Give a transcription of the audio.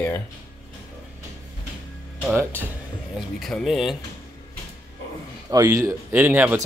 There. But as we come in, oh, it didn't have a.